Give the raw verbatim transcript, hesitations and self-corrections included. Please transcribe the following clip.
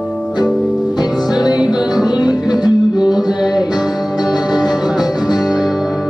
It's an even bleaker doodle day.